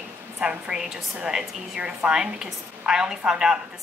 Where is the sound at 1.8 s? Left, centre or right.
Right.